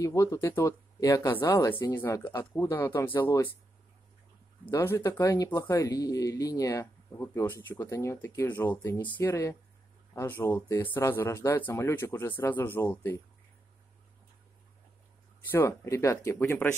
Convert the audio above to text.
И вот это вот и оказалось, я не знаю, откуда оно там взялось. Даже такая неплохая линия гупешечек. Вот они вот такие желтые, не серые, а желтые. Сразу рождаются, малечек уже сразу желтый. Все, ребятки, будем прощаться.